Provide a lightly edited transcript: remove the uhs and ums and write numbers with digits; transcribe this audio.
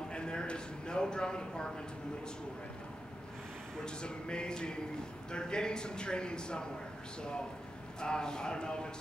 And there is no drama department in the middle school right now, which is amazing. They're getting some training somewhere. So I don't know if it's